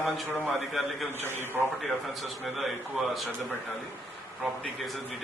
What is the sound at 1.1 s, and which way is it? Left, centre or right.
Speech, right.